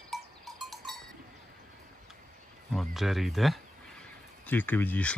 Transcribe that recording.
От Джері йде. Тільки відійшли.